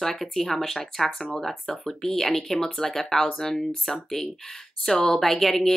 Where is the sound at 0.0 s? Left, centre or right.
Centre.